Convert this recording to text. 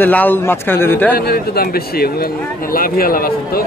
লাল মাঝখানে যে দুইটা একটু দাম বেশি, লাভিয়া লাভ আছে তো।